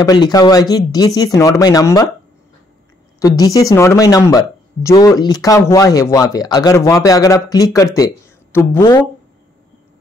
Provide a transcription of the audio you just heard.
पर लिखा हुआ है कि this is not my number. तो this is not my number जो लिखा हुआ है वहाँ पे अगर आप क्लिक करते तो वो।